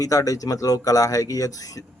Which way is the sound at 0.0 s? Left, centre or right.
Left.